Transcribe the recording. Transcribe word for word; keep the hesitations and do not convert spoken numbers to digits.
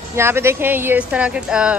यहाँ पे देखें ये इस तरह के।